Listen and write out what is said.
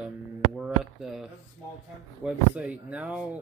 We're at the website now.